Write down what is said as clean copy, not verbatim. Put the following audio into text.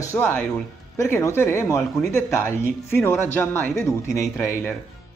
Hyrule, perché noteremo alcuni dettagli finora già mai veduti nei trailer.